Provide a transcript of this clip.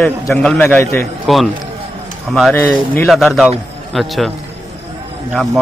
जंगल में गए थे। कौन? हमारे नीलाधर दाऊ। अच्छा। यहाँ।